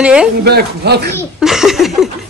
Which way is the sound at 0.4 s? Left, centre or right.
Right.